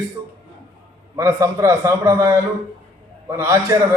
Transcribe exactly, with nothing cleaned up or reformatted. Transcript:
మన సంప్ర సాంప్రదాయాలు, మన ఆచార.